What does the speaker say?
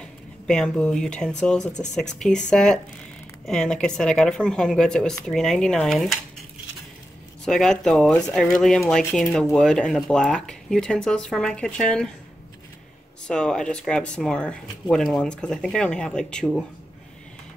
Bamboo utensils. It's a 6-piece set. And like I said, I got it from HomeGoods. It was $3.99. So I got those. I really am liking the wood and the black utensils for my kitchen. So I just grabbed some more wooden ones because I think I only have like two.